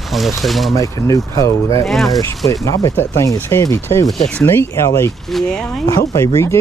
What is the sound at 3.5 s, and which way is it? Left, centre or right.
Speech, left.